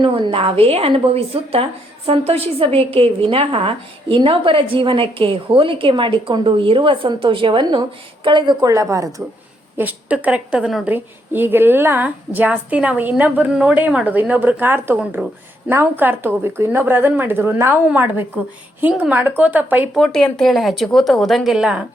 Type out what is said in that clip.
ನಾವೇ ಅನುಭವಿಸುತ್ತಾ ಸಂತೋಷಿಸಬೇಕೇ ವಿನಃ ಇನ್ನೊಬ್ಬರ ಜೀವನಕ್ಕೆ ಹೋಲಿಕೆ ಮಾಡಿಕೊಂಡು ಇರುವ ಸಂತೋಷವನ್ನು ಕಳೆದುಕೊಳ್ಳಬಾರದು. ಎಷ್ಟು ಕರೆಕ್ಟ್ ಅದ ನೋಡ್ರಿ. ಈಗೆಲ್ಲ ಜಾಸ್ತಿ ನಾವು ಇನ್ನೊಬ್ಬರು ನೋಡೇ ಮಾಡೋದು. ಇನ್ನೊಬ್ರು ಕಾರ್ ತೊಗೊಂಡ್ರು ನಾವು ಕಾರ್ ತೊಗೋಬೇಕು, ಇನ್ನೊಬ್ರು ಅದನ್ನು ಮಾಡಿದರು ನಾವು ಮಾಡಬೇಕು. ಹಿಂಗೆ ಮಾಡ್ಕೋತ ಪೈಪೋಟಿ ಅಂತ ಹೇಳಿ ಹಚ್ಕೋತ ಹೋದಂಗೆಲ್ಲ.